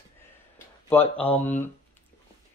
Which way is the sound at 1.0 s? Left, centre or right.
Centre.